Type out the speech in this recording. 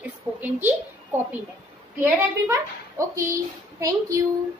Spoken की copy में। Clear everyone? Okay, thank you.